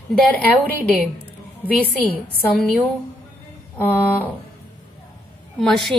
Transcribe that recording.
There every day we see some new machine.